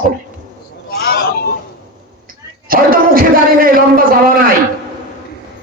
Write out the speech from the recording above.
করে। হয়তো মুখে দাড়ি নাই, লম্বা জামা নাই।